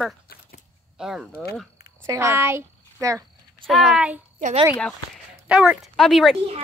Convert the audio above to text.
Amber. Say hi. Hi. There. Say hi. Yeah, there you go. That worked. I'll be right.